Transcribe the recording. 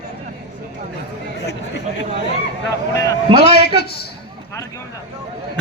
मला एकच.